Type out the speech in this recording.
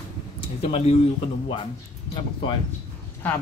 เดี๋ยวจะมารีวิวขนมหวานหน้าปากซอย